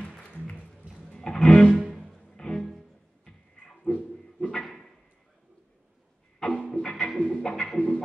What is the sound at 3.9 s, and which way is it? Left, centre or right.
Dog, centre.